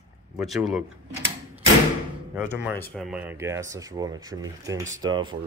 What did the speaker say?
Which it would look, you know, I don't mind spending money on gas, especially welding extremely thin stuff or